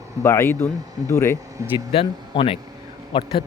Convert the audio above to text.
বাঈদুন দূরে, জিদ্দান অনেক। অর্থাৎ।